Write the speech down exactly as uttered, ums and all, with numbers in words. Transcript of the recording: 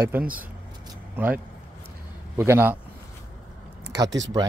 Opens, right? We're gonna cut this branch.